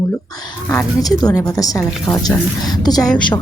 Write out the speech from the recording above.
মূলো, আর এনেছে ধনে পাতার স্যালাড খাওয়ার জন্য। তো যাই হোক।